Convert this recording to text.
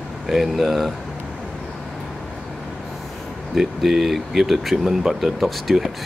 And they gave the treatment, but the dog still had